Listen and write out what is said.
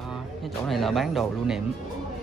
Cái chỗ này là bán đồ lưu niệm.